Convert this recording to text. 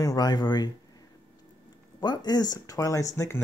Rivalry. What is Twilight's nickname?